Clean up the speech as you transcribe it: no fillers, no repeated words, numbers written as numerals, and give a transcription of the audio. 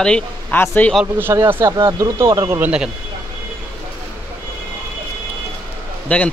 শাড়ি আছেই, অল্প কিছু শাড়ি আছে, আপনারা দ্রুত অর্ডার করবেন। দেখেন দেখেন।